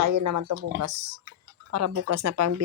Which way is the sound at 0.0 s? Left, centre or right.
Right.